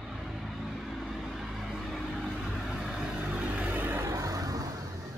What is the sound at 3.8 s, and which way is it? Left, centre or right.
Music, right.